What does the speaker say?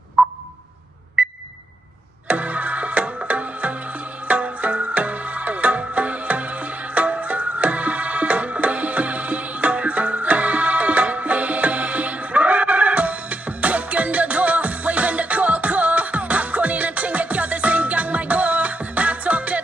Kicking the door, waving the coco. 팝콘이나 챙겨 껴들 생각 말고. I talk that.